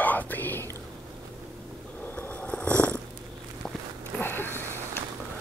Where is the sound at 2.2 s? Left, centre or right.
Left.